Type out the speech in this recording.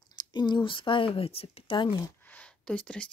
И не усваивается питание. То есть